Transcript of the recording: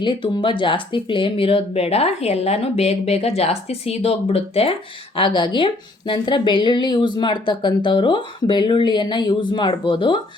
ಇಲ್ಲಿ ತುಂಬ ಜಾಸ್ತಿ ಫ್ಲೇಮ್ ಇರೋದು ಬೇಡ, ಎಲ್ಲನೂ ಬೇಗ ಬೇಗ ಜಾಸ್ತಿ ಸೀದೋಗ್ಬಿಡುತ್ತೆ. ಹಾಗಾಗಿ ನಂತರ ಬೆಳ್ಳುಳ್ಳಿ ಯೂಸ್ ಮಾಡ್ತಕ್ಕಂಥವ್ರು ಬೆಳ್ಳುಳ್ಳಿಯನ್ನು ಯೂಸ್ ಮಾಡ್ಬೋದು.